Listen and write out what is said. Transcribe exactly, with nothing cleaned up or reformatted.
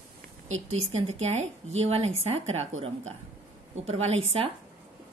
एक तो इसके अंदर क्या है, ये वाला हिस्सा है कराकोरम का, ऊपर वाला हिस्सा।